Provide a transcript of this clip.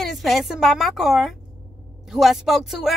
Is passing by my car, who I spoke to.